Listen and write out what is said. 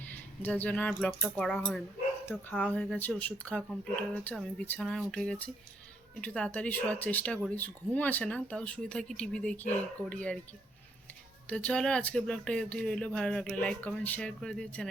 যার জন্য আর ব্লগটা করা হয় না। তো খাওয়া হয়ে গেছে, ওষুধ খাওয়া কমপ্লিট হয়ে গেছে, আমি বিছানায় উঠে গেছি। একটু তাড়াতাড়ি শোয়ার চেষ্টা করি, ঘুম আসে না, তাও শুয়ে থাকি, টিভি দেখি, এই করি আর কি। তো চলো আজকে ব্লগটা অবধি রইলো, ভালো লাগলে like comment share করে দিয়ে চ্যানেল।